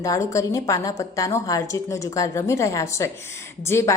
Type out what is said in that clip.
કુંડાળું કરીને પાના પત્તાનો હારજીતનો જુગાર રમી રહ્યા છે. જે.